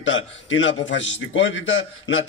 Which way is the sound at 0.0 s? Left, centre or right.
Left.